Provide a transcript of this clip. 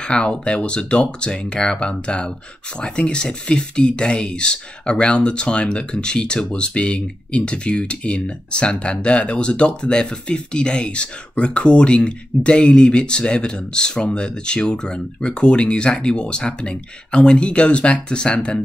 How there was a doctor in Garabandal for, I think it said 50 days around the time that Conchita was being interviewed in Santander. There was a doctor there for 50 days recording daily bits of evidence from the children, recording exactly what was happening. And when he goes back to Santander,